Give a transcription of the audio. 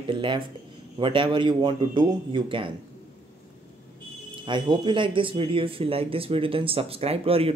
Left, whatever you want to do, you can. I hope you like this video. If you like this video, then subscribe to our YouTube.